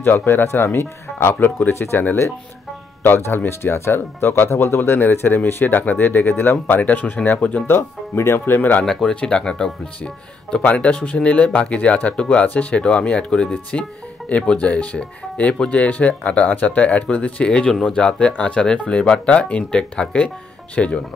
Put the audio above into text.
জলপাইয়ের আচার আমি আপলোড করেছি চ্যানেলে, টক ঝাল মিষ্টি আচার। তো কথা বলতে বলতে নেড়ে ছেড়ে মিশিয়ে ঢাকনা দিয়ে ডেকে দিলাম। পানিটা শুষে নেওয়া পর্যন্ত মিডিয়াম ফ্লেমে রান্না করেছি, ঢাকনাটাও খুলছি। তো পানিটা শুষে নিলে বাকি যে আচারটুকু আছে সেটাও আমি অ্যাড করে দিচ্ছি। এই পর্যায়ে এসে আচারটা অ্যাড করে দিচ্ছি এই জন্য যাতে আচারের ফ্লেভারটা ইনটেক থাকে সেই জন্য।